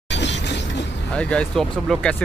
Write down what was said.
Hi guys, तो आप सब लोग कैसे?